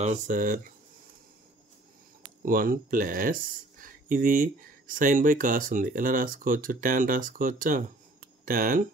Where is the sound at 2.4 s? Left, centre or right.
Right.